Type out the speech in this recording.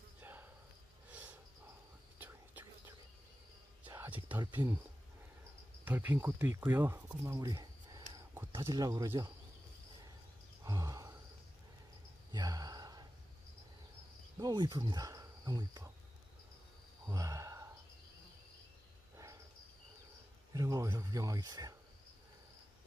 자, 이쪽에, 이쪽에, 이쪽에. 자, 아직 덜 핀 꽃도 있고요. 꽃망울이 곧 터질라고 그러죠. 야, 너무 이쁩니다. 너무 이뻐. 와, 이런 거 어디서 구경하겠어요.